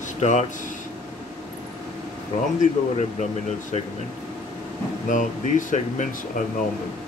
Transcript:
Starts from the lower abdominal segment. Now these segments are normal.